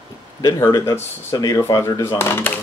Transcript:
Didn't hurt it. That's 7805s are designed.